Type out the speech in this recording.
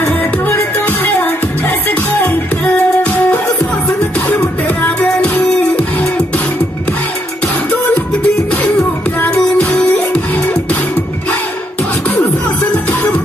है दूर तो मेरा जैसे कोई पिलर।